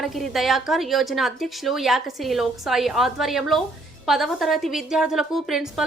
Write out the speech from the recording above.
దయాకర్, యోజన అధ్యక్షులు యాకసిరి లోక్సాయి ఆధ్వర్యంలో 10వ తరగతి విద్యార్థులకు ప్రిన్సిపల్